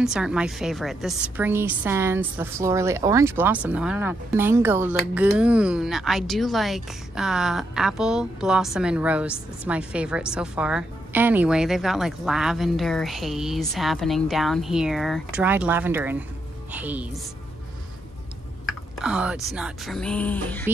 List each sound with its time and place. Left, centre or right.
0.0 s a woman's voice: centre
18.7 s speech: centre